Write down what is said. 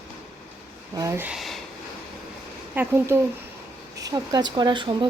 আর এখন তো সব কাজ করা সম্ভব।